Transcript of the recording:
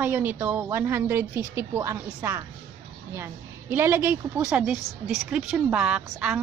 Kayo nito, 150 po ang isa. Ayan. Ilalagay ko po sa description box ang